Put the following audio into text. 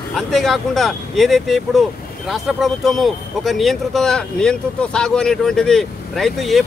అంతేకాకుండా ఏదైతే ఇప్పుడు రాష్ట్ర ప్రభుత్వము ఒక నియంత్రిత సాగు అనేటువంటిది రైతు ఏ